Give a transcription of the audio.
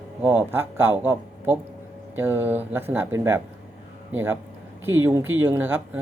ก็พระเก่าก็พบเจอลักษณะเป็นแบบ นี่ครับขี้ยุงขี้ยึงนะครับ